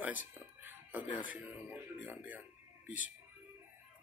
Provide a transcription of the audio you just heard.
Help me out if you know more. Beyond, beyond. Peace.